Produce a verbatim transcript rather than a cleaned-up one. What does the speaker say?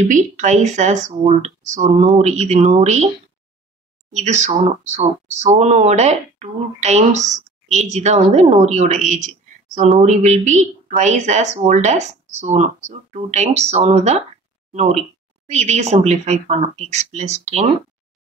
Be twice as old. So Noori, இது நூரி, இது Sonu. So சோனுவோட two times age தான் வந்து நூரியோட age. So Noori will be twice as old as Sonu. So two times Sonu தான் நூரி. இப்போ இதையும் simplify பண்ணும். X plus ten.